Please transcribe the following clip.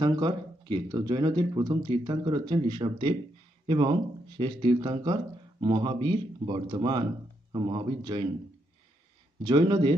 তীর্থঙ্কর কে? তো জৈনদের প্রথম তীর্থঙ্কর হচ্ছেন ঋষভদেব এবং শেষ তীর্থঙ্কর মহাবীর বর্ধমান, মহাবীর জৈন। জৈনদের।